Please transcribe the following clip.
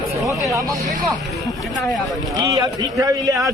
ઈ આ ભીખાવી લે આ.